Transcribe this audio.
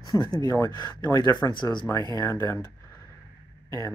The only difference is my hand and